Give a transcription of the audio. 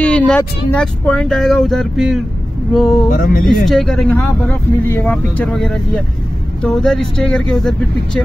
Next point आएगा उधर, फिर वो स्टे करेंगे। हाँ बर्फ मिली है वहाँ, पिक्चर वगैरह लिया तो उधर स्टे करके उधर फिर पिक्चर।